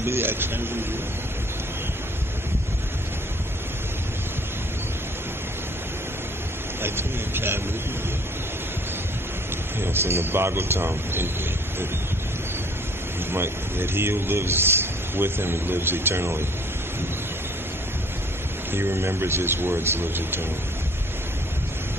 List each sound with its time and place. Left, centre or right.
0.0 s speech: right
6.8 s speech: right
9.8 s speech: right
13.3 s speech: right
18.7 s speech: right